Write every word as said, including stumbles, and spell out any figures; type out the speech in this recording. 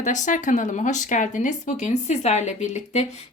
Arkadaşlar, kanalıma hoş geldiniz. Bugün sizlerle birlikte